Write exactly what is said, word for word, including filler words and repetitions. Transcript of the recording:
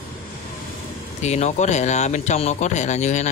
Thì nó có thể là bên trong nó có thể là như thế này.